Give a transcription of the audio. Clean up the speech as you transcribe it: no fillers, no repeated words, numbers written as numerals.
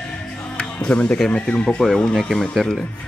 Solamente que hay que meterle un poco de uña, hay que meterle.